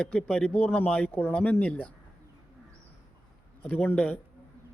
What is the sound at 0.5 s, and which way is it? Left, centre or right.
Speech, left.